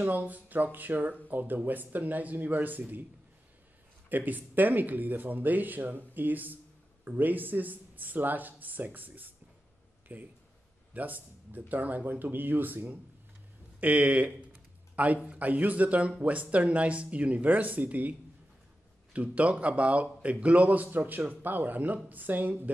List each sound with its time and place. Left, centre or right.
0.0 s speech: right
4.1 s speech: right
19.1 s speech: right